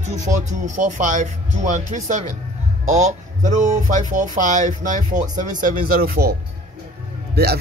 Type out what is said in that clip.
242452137 or 0545947704. They